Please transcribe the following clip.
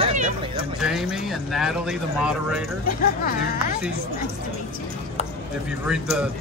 And Jamie and Natalie, the moderator. Nice to meet you. If you read the